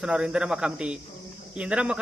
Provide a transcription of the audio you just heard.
Indiramma committee. ఈ ఇందిరమ్మ.